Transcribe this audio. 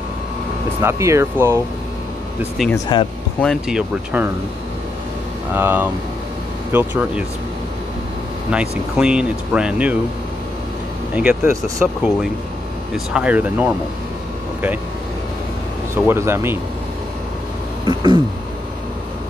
It's not the airflow. This thing has had plenty of return. Filter is nice and clean. It's brand new. And get this, the subcooling is higher than normal. Okay, so what does that mean?